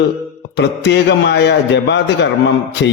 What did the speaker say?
പ്രത്യേകമായ ജപാതി കർമ്മം.